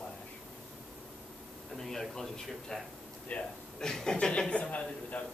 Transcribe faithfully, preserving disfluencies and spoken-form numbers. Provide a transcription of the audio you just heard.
Slash. And then you gotta close your script tag. Yeah. Which I think we somehow did without.